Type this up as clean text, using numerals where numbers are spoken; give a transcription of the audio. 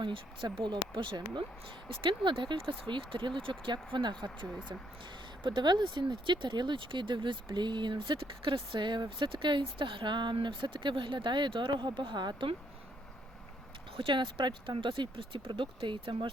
Щоб це було поживно, і скинула декілька своїх тарілочок, як вона харчується. Подивилася на ті тарілочки і дивлюсь, блін, все таке красиве, все таке інстаграмне, все таке виглядає дорого багато. Хоча насправді там досить прості продукти, і це можна.